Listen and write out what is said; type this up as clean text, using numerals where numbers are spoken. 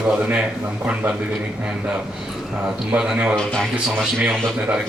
ಅದನ್ನೇ ನಂಬ್ಕೊಂಡು ಬಂದಿದ್ದೀನಿ. ಆ್ಯಂಡ್ ತುಂಬ ಧನ್ಯವಾದಗಳು. Thank you so much. May 9ನೇ ತಾರೀಕು.